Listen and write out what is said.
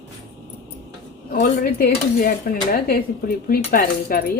Already தேசி புளி add பண்ணிடல. தேசி புளி புளிப்பாக இருக்குது கறி.